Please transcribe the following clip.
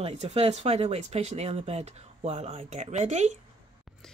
Right, so first Fido waits patiently on the bed while I get ready.